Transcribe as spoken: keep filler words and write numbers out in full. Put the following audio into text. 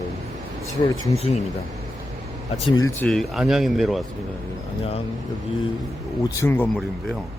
칠월 중순입니다. 아침 일찍 안양에 내려왔습니다. 안양 여기 오 층 건물인데요.